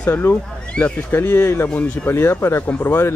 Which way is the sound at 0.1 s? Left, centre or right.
Left.